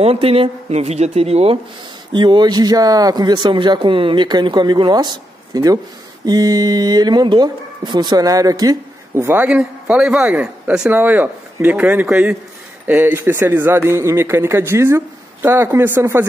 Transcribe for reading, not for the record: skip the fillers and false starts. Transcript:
Ontem, né, no vídeo anterior, e hoje já conversamos já com um mecânico amigo nosso, entendeu? E ele mandou o funcionário aqui, o Wagner. Fala aí, Wagner, dá sinal aí, ó. Mecânico aí, especializado em mecânica diesel, tá começando a fazer.